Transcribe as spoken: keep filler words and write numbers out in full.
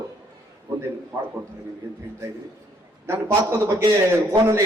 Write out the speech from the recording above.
ಮುಂದೆ ಮಾಡ್ಕೊಡ್ತಾರೆ ನಿಮಗೆ ಅಂತ ಹೇಳ್ತಾ ಇದ್ದೀನಿ. ನನ್ನ ಪಾತ್ರದ ಬಗ್ಗೆ ಫೋನಲ್ಲಿ.